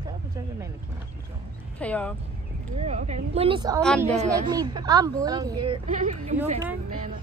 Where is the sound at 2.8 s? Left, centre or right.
Centre.